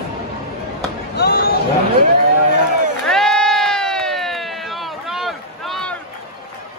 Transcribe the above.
Hey! Oh, no! No!